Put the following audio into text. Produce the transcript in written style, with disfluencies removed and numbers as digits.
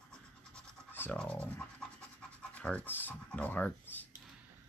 So, hearts, no hearts.